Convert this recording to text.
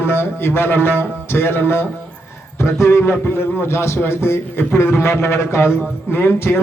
ఇవ్వాలన్నా చేయాలన్నా ప్రతిదీ మా పిల్లలు, మా జాషు అయితే ఎప్పుడు ఎదురు మాట్లాడే కాదు. నేను చేయను.